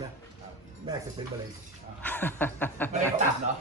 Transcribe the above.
แม่จะเป็นมะเร็ง ไม่ได้ตัดเหรอ?